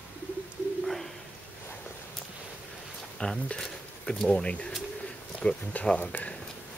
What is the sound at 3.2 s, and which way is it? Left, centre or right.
Speech, left.